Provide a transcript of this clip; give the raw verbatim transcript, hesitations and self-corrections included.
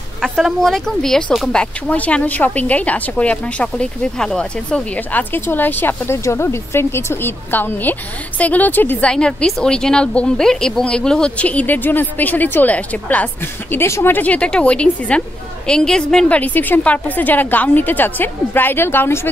আসসালামু আলাইকুম viewers, welcome back to my channel Shopping Guide. আশা করি আপনারা সকলেই খুবই ভালো আছেন। সো ভিউয়ার্স, আজকে চলে আসছি আপনাদের জন্য ডিফারেন্ট কিছু ঈদ গাউন নিয়ে। সো এগুলো হচ্ছে designer piece, original বোম্বের, এবং এগুলো হচ্ছে ঈদের জন্য স্পেশালি চলে আসছে। প্লাস ঈদের সময়টা যেহেতু একটা wedding season, engagement বা রিসেপশন পারপাসে যারা গাউন নিতে চাচ্ছেন, ব্রাইডাল গাউন হিসেবে।